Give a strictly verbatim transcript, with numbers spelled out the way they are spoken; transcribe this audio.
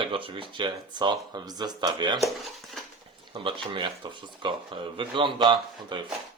Tego oczywiście co w zestawie. Zobaczymy, jak to wszystko e, wygląda. Tutaj.